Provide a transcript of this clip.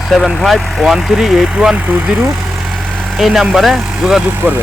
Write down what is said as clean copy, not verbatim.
75138120 এই নাম্বারে যোগাযোগ করবেন।